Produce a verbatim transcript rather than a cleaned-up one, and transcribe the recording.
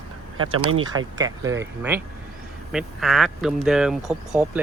แทบจะไม่มีใครแกะเลยเห็นไหม เม็ดอาร์คเดิมๆ ครบๆเลย